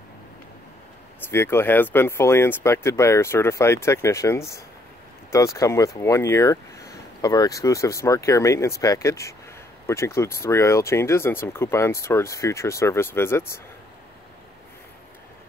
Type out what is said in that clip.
This vehicle has been fully inspected by our certified technicians. It does come with 1 year of our exclusive SmartCare maintenance package, which includes 3 oil changes and some coupons towards future service visits.